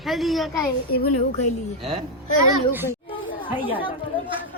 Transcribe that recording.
ખાઈ લઈએ કાંઈ એવું ને એવું ખાઈ લઈએ. હે? એવું ને એવું ખાઈ. થઈ જાય.